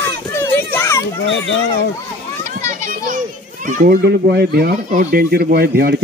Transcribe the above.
Golden boy Bihar और danger boy Bihar.